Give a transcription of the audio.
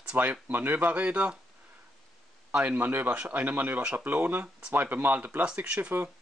Zwei Manöverräder, eine Manöverschablone, zwei bemalte Plastikschiffe.